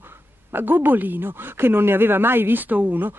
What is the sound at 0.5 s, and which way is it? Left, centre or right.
Speech, right.